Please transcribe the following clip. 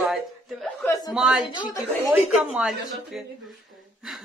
Мальчики, только мальчики.